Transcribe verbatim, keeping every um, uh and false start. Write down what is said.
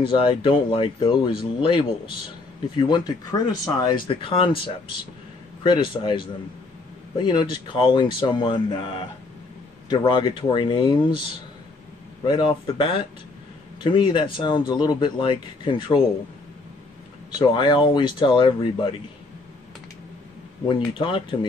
I don't like, though, is labels. If you want to criticize the concepts, criticize them. But, you know, just calling someone uh, derogatory names right off the bat, to me that sounds a little bit like control. So I always tell everybody, when you talk to me,